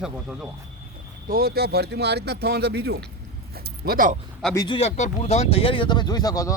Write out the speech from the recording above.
શકો છો. જો તો ત્યાં ભરતીમાં આ રીતના જ થવાનું છે. બીજું બતાવો, આ બીજું ચેપ્ટર પૂરું થવાની તૈયારી છે, તમે જોઈ શકો છો.